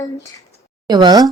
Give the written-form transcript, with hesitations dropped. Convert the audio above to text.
River.